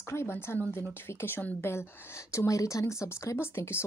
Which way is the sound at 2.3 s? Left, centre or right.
Left.